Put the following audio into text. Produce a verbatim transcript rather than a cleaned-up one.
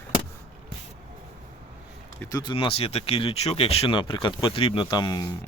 І тут у нас є такий лючок, якщо, наприклад, потрібно там.